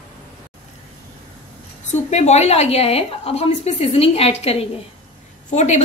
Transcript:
Soup में boil आ गया है। अब हम इसमें सीजनिंग ऐड करेंगे। 4 टेबल।